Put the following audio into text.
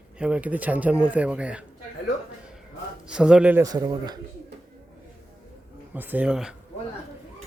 हे बघा, किती छान छान मूर्ती आहे बघा या, सजवलेले आहे सर्व बघा, मस्त आहे बघा.